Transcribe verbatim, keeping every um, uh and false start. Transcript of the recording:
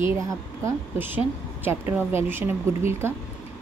ये रहा आपका question chapter of valuation of goodwill का।